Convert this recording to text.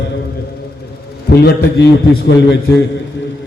പുൽവെട്ട GUP സ്കൂളിൽ വെച്ച്.